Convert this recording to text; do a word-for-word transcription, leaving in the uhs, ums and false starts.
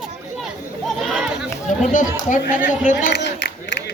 जबरदस्त पॉईंट मारण्याचा प्रयत्न.